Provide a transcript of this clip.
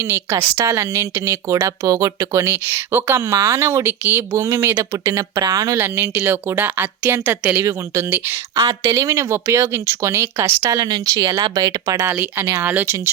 నీ కష్టాలన్నింటినీ కూడా పోగొట్టుకొని, ఒక మానవుడికి భూమి మీద పుట్టిన ప్రాణులన్నింటిలో కూడా అత్యంత తెలివి ఉంటుంది. ఆ తెలివిని ఉపయోగించుకొని కష్టాల నుంచి ఎలా బయటపడాలి అని ఆలోచించు.